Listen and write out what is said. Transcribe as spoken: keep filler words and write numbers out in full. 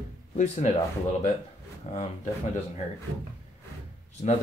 Loosen it up a little bit. Um, definitely doesn't hurt. There's another.